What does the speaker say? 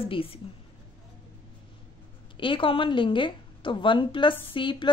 BC। A common लेंगे तो 1 plus C plus।